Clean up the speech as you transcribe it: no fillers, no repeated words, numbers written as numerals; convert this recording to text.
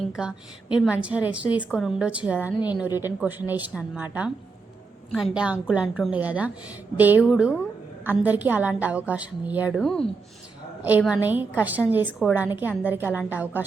ఇంకా మీరు మంచిగా రెస్ట్ తీసుకొని ఉండొచ్చు కదా అని నేను రిటర్న్ క్వశ్చన్ వేసిన అనమాట. అంటే అంకుల్ అంటుండే కదా, దేవుడు అందరికీ అలాంటి అవకాశం ఇయ్యడు, ఏమని కష్టం చేసుకోవడానికి అందరికీ అలాంటి అవకాశం.